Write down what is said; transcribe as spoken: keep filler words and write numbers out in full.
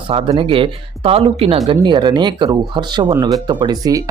ಸಾಧನೆಗೆ ತಾಲೂಕಿನ ಗಣ್ಯರನೇಕರು ಹರ್ಷವನ್ನು ವ್ಯಕ್ತಪಡಿಸಿ.